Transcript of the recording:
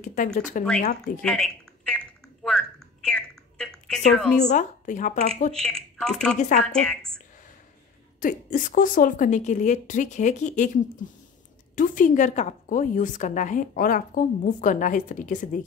कितना भी टच कर लेंगे आप, देखिए सॉल्व नहीं होगा। तो यहाँ पर आपको इस तरीके से आपको, तो इसको सॉल्व करने के लिए ट्रिक है कि एक टू फिंगर का आपको यूज़ करना है और आपको मूव करना है इस तरीके से। देखिए।